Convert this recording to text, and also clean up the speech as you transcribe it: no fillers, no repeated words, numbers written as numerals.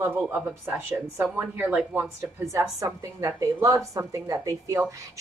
Level of obsession. Someone here like wants to possess something that they love, something that they feel.